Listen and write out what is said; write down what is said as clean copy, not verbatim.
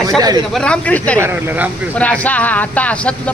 अशा पद्धतीनं. बरं, रामकृष्ण हरी. बरोबर, रामकृष्ण. पण असा हा आता असा तुला.